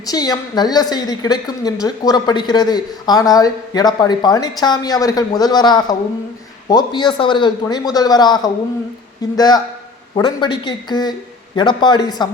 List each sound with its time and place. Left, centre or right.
0.0 s a woman's voice: centre